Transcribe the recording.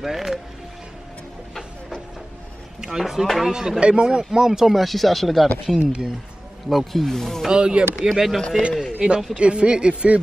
Oh, you sleep well. You should have got. Hey, my mom told me, she said I should have got a king in. Low key. Oh, your bed don't fit? It don't fit. It fit.